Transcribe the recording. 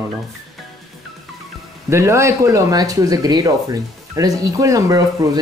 Off. The LeEco Le Max 2 is a great offering. It has equal number of pros